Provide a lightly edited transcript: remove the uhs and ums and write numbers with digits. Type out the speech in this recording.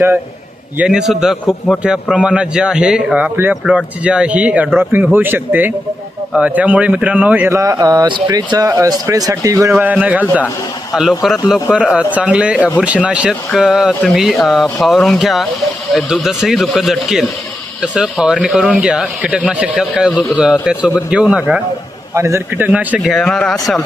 यांनी सुद्धा खूप मोठ्या प्रमाणात जे आहे आपल्या प्लॉटची जे आहे ही ड्रॉपिंग होऊ शकते. त्यामुळे मित्रांनो, याला स्प्रेसाठी वेळ वाया न घालता लवकरात लवकर चांगले बुरशीनाशक तुम्ही फवारून घ्या. जसंही धुकं झटकेल तसं फवारणी करून घ्या. कीटकनाशक त्यात काय त्यासोबत घेऊ नका आणि जर कीटकनाशक घेणार असाल.